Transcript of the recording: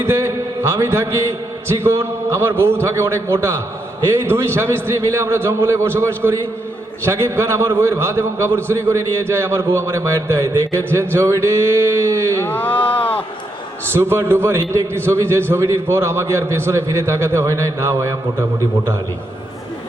আমি থাকি চিকন, আমার বউ থাকে অনেক মোটা। এই দুই স্বামী স্ত্রী মিলে আমরা জঙ্গলে বসবাস করি। শাকিব খান আমার বউয়ের ভাত এবং কাপড় চুরি করে নিয়ে যায়, আমার বউ আমার মায়ের দেয়। দেখেছেন ছবিটি? Super duper hit একটি ছবি, যে ছবিটির পর আমাকে আর পেছনে ফিরে তাকাতে হয় নাই। না হয় মোটামুটি মোটা আলী।